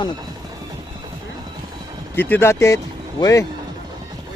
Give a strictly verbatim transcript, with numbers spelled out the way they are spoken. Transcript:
किती दाते आहेत वय?